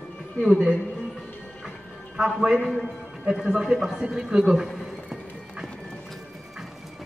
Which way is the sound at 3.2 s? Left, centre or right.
Right.